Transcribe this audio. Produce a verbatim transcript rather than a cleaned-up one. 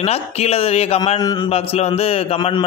கீழே தெரிய கமெண்ட் பாக்ஸில் வந்து கமெண்ட்.